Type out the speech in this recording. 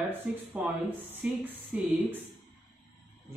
6.66.